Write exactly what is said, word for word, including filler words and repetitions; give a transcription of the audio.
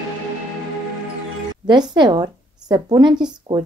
Deseori se pune în discuție.